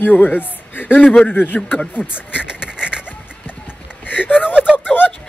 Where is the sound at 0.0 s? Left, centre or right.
Left.